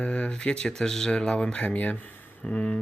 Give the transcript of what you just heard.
Wiecie też, że lałem chemię.